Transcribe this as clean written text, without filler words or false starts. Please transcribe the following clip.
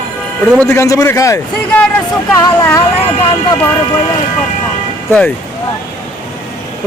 ওটার মধ্যে গাঞ্জা ভরে খায়? সিগারেটের সুকা হালায় হালায় গাঞ্জা ভরে বইলে এরপর খায়। তাই?